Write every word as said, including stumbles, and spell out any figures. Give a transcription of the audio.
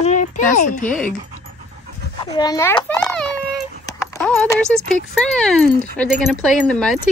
That's the pig. Runner pig. Oh, there's his pig friend. Are they gonna play in the mud together?